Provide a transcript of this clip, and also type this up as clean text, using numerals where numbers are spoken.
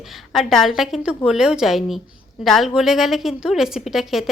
আর ডালটা কিন্তু গলেও যায়নি। ডাল গলে গেলে কিন্তু রেসিপিটা খেতে